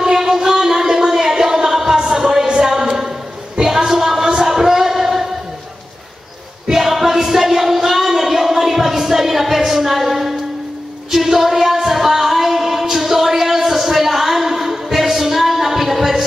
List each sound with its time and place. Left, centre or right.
0.0 s music: centre
2.6 s a sound: centre
4.4 s music: centre
6.7 s music: centre
8.1 s a sound: centre
11.1 s singing: centre